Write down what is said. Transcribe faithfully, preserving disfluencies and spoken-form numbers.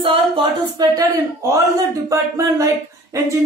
Are participated in all the department like engineering.